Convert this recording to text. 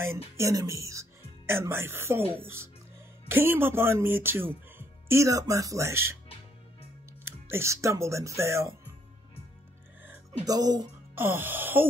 Mine enemies and my foes came upon me to eat up my flesh. They stumbled and fell. Though a host